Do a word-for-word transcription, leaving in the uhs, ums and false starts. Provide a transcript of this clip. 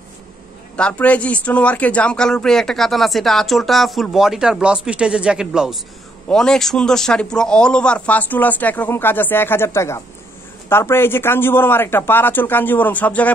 তারপরে এই যে স্টোন ওয়ার্কের জাম কালার উপরে একটা কাতান আছে, এটা আঁচলটা, ফুল বডিটার ব্লাউজ পিসটা, এই যে জ্যাকেট ব্লাউজ, অনেক সুন্দর শাড়ি, পুরো all over first to last একরকম কাজ আছে, এক হাজার টাকা। তারপরে এই যে কাঞ্জিবরম আরেকটা, পার আঁচল কাঞ্জিবরম, সব জায়গায়।